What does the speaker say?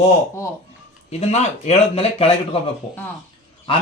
ಓ. ಇದನ್ನ ಹೇಳದ್ಮೇಲೆ ಕೆಳಗಿಟ್ಕೋಬೇಕು.